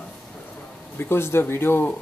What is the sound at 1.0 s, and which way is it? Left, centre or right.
Speech, left.